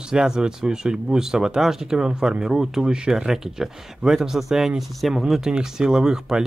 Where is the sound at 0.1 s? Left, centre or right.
Centre.